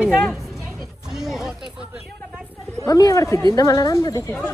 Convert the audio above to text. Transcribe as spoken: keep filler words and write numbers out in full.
Mummy यहाँबाट खिचिदिनु त मलाई राम्रो देखेको।